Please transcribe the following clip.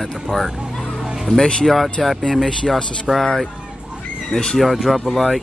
At the park. But make sure y'all tap in, make sure y'all subscribe, make sure y'all drop a like.